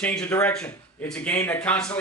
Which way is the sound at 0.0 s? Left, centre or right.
Centre.